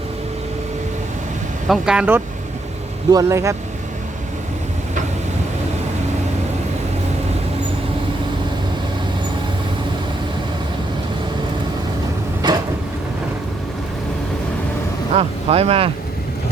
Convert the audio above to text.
ต้องการรถ ด่วนเลยครับ อ้าวถอยมา